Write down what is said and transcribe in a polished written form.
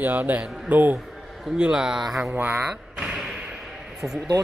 Để đồ cũng như là hàng hóa phục vụ tốt.